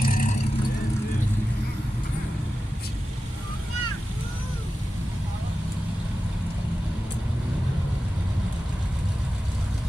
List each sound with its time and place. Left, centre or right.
0.0 s vehicle: left